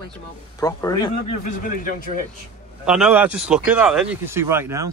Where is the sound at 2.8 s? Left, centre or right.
Centre.